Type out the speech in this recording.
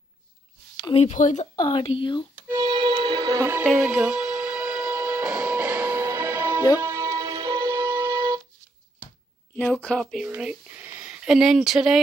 Let me play the audio. Oh, there we go. Yep. No copyright. And then today